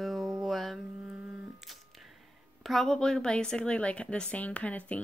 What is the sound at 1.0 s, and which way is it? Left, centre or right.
Humming, centre.